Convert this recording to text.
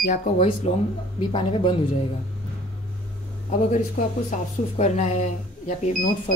ये आपका voice long beep आने पे बंद हो जाएगा। अब अगर इसको आपको साफ़ सुफ करना है या नोट।